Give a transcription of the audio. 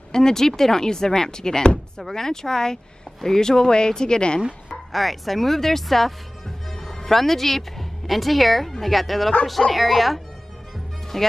In the Jeep, they don't use the ramp to get in. So we're going to try their usual way to get in. I moved their stuff from the Jeep into here. They got their little cushion area. They got